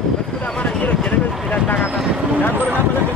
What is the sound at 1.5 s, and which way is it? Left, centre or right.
Speech, left.